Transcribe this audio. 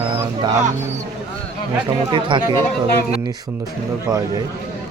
দাম মোটামুটি থাকে, তবে জিনিস সুন্দর সুন্দর পাওয়া যায়।